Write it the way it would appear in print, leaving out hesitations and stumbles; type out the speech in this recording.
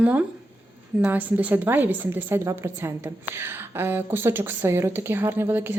На 72 і 82%. Кусочок сиру, такий гарний великий.